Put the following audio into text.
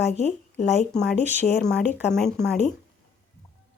Like ಮಾಡಿ, share ಮಾಡಿ, comment ಮಾಡಿ.